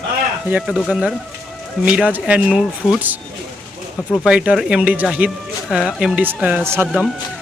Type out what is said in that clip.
এই একটা দোকানদার, Miraj and Noor fruits, proprietor MD Zahid, MD Saddam.